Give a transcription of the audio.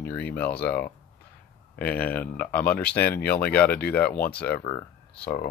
your emails out. And I'm understanding you only got to do that once ever. So.